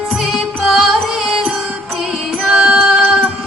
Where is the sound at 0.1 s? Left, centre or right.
Centre.